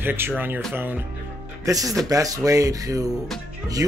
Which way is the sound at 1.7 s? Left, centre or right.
Right.